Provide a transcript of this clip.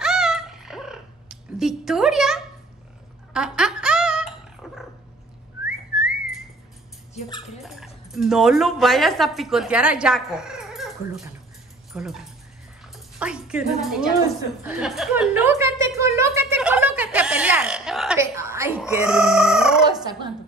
Victoria. Ah, ah, ah. Yo creo que no lo vayas a picotear a Jaco. Colócalo, colócalo. Ay, qué hermoso. Colócate, colócate, colócate a pelear. Ay, qué hermosa.